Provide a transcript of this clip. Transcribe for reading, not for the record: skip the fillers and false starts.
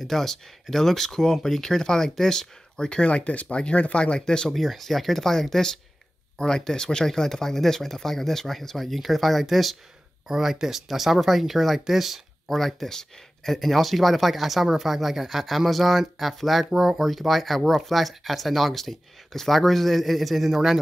It does. It looks cool, but you can carry the flag like this, or you carry it like this. But I can carry the flag like this over here. See, I carry the flag like this, or like this. Which I carry the flag like this, right? The flag like this, right? That's right. You can carry the flag like this, or like this. The Salvador flag, you can carry like this, or like this. And also you can buy the flag at Salvador flag like at Amazon, at Flag World, or you can buy it at World Flags at St. Augustine. Because Flag World is in Orlando.